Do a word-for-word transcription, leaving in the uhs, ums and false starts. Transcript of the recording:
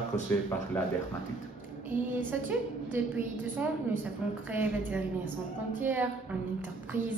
Causée par la dermatite. Et sais-tu, depuis deux ans, nous avons créé Vétérinaires sans frontières, une entreprise.